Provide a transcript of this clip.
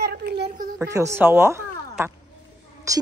Porque o sol, ó, tá.